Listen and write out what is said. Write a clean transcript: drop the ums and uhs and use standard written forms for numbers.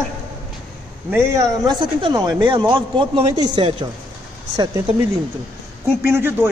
Meia, não é 70 não, é 69,97, ó. 70 milímetros. Com pino de 2.